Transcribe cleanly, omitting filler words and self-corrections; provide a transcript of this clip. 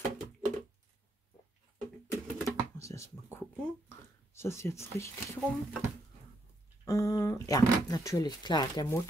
Ich muss erst mal gucken. Ist das jetzt richtig rum? Ja, natürlich, klar. Der Motor.